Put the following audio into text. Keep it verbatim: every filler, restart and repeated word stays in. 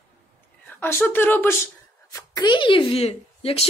А що ти робиш в Києві, якщо